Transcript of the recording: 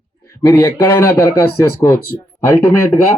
మీరు ఎక్కడైనా దరఖాస్తు చేసుకోవచ్చు. అల్టిమేట్ గా.